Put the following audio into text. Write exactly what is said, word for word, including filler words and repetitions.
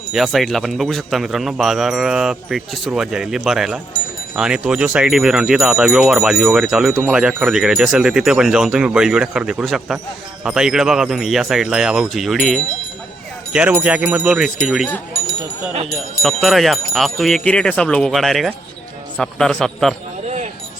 या साईडला पण बघू शकता मित्रांनो, बाजार अ, पेठची सुरुवात झालेली आहे भरायला आणि तो जो साईड आहे मित्रांनो, तिथं आता व्यवहारबाजी वगैरे चालू आहे. तुम्हाला ज्या खरेदी करायची असेल तर तिथे पण जाऊन तुम्ही बैलजोड्या खरेदी करू शकता. आता इकडे बघा तुम्ही, या साईडला या भाऊची जोडी आहे. क्या रे वो, क्या कीमत बोल रही इसकी जोड़ी की? सत्तर हजार. सत्तर हजार. आज तो एक ही रेट है सब लोगों का डायरेक्ट है, सत्तर सत्तर.